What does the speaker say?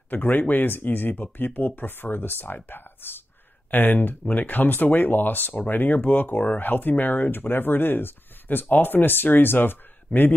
The great way is easy, but people prefer the side paths. And when it comes to weight loss or writing your book or a healthy marriage, whatever it is, there's often a series of maybe